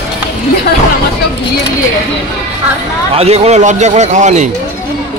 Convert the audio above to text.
আমার সব গুলিয়ে গুলিয়ে গেছে। আজকে কোনো লজ্জা করে খাওয়া নেই।